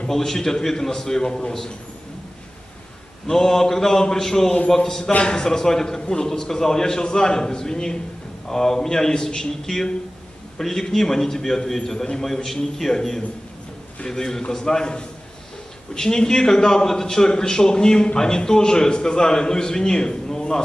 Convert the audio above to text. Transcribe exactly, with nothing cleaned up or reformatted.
Получить ответы на свои вопросы. Но когда он пришел к Бхактисиддханте Сарасвати Тхакуру, тот сказал: я сейчас занят, извини, а у меня есть ученики, приди к ним, они тебе ответят, они мои ученики, они передают это знание. Ученики, когда этот человек пришел к ним, они тоже сказали: ну извини, но у нас